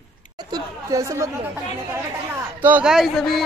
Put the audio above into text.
तो जैसे मतलब तो गाइस अभी।